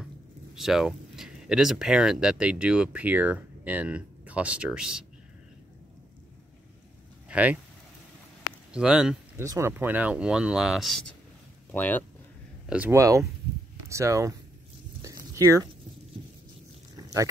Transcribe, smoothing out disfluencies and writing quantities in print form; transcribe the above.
So it is apparent that they do appear in clusters. Okay. So then I just want to point out one last plant as well. So here I